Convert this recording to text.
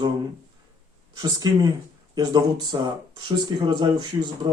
Wszystkimi, jest dowódca wszystkich rodzajów sił zbrojnych.